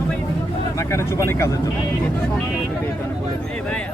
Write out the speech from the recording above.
নাকানি চুবানি কাজের জন্য।